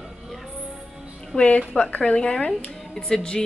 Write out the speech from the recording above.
Yes. With what curling iron? It's a G